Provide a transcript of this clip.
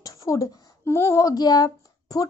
Food, मुंह हो गया, फुट।